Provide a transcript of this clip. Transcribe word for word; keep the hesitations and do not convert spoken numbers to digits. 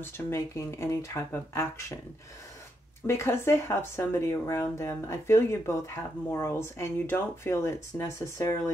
To making any type of action. Because they have somebody around them, I feel you both have morals and you don't feel it's necessarily